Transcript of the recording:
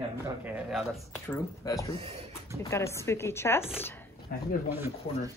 Yeah, okay, yeah, that's true. That's true. We've got a spooky chest. I think there's one in the corner.